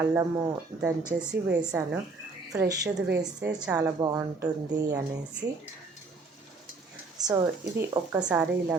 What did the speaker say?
అల్లము దంచేసి వేసాను. ఫ్రెష్ది వేస్తే చాలా బాగుంటుంది అనేసి. సో ఇది ఒక్కసారి ఇలా.